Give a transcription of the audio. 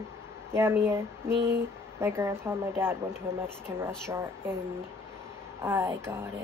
Yeah, me, my grandpa, and my dad went to a Mexican restaurant, and I got it.